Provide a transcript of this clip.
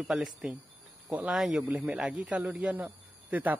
Palestin. Kok lain yo buleh mek lagi kalu dio nok. Tetapi